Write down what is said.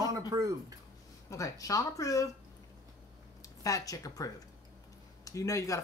Approved. Okay, Sean approved. Fat chick approved. You know you got a